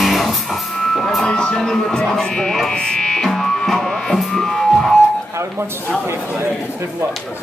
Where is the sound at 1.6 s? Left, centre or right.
Centre.